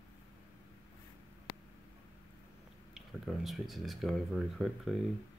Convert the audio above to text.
If I go and speak to this guy very quickly.